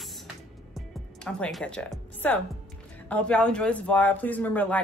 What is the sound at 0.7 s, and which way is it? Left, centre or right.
Music, centre.